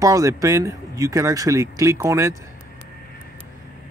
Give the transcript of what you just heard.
Part of the pen, you can actually click on it.